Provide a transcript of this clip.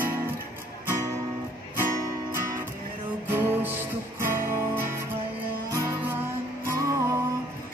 Pero gusto ko malaman mo.